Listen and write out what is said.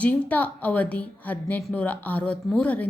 ಜೀವಿತಾವಧಿ 1863ರಿಂದ.